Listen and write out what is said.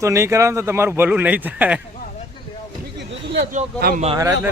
તો નહીં કરાવો તો તમારું ભલું નહીં થાય. આ મહારાજને.